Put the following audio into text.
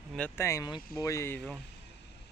Ainda tem muito boi aí, viu?